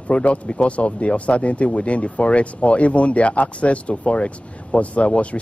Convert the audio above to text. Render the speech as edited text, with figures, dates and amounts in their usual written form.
Product because of the uncertainty within the forex or even their access to forex was.